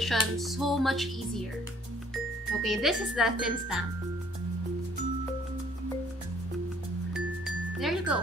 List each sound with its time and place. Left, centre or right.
0.0 s speech: centre
2.6 s speech: centre
7.2 s glockenspiel: centre